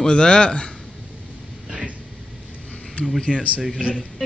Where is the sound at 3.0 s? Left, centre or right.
Left.